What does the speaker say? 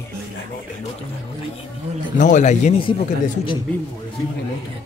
No, la Jenny sí, porque es de sushi.